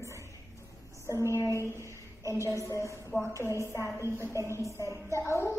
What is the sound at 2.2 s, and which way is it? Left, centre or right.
Speech, right.